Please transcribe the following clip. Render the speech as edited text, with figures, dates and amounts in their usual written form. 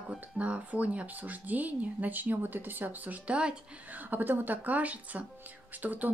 Вот на фоне обсуждения начнем вот это все обсуждать, а потом вот окажется, что вот он.